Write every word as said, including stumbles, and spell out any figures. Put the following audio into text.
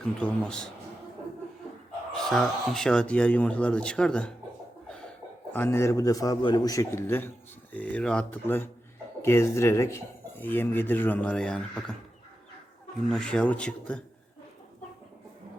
Sıkıntı olmaz. Sağ, inşallah diğer yumurtalar da çıkar da anneleri bu defa böyle bu şekilde e, rahatlıkla gezdirerek yem yedirir onlara yani. Bakın. Minnoş yavru çıktı.